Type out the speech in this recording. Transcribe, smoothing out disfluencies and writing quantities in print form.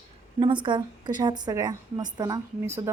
नमस्कार, कशा आहात सगळ्या? मस्त ना? मी सुद्धा.